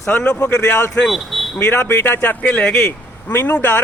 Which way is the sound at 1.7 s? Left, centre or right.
Left.